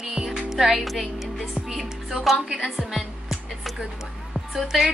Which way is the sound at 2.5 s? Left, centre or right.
Centre.